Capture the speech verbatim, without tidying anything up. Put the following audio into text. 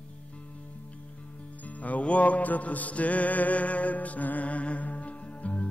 I walked up the steps and.